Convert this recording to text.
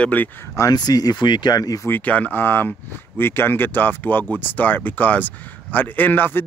And see if we can get off to a good start, because at the end of the